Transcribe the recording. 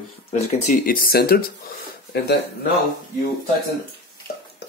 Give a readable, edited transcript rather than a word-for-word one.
As you can see, it's centered, and then now you tighten.